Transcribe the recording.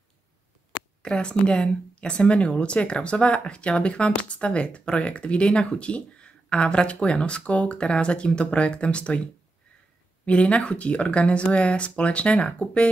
Krásný den, já se jmenuji Lucie Krausová a chtěla bych vám představit projekt Výdejna chutí a Vraťku Janovskou, která za tímto projektem stojí. Výdejna chutí organizuje společné nákupy.